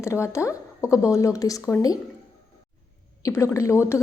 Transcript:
తర్వాత ఒక బౌల్లోకి తీసుకోండి. ఇప్పుడు ఒకటి లోతుగా.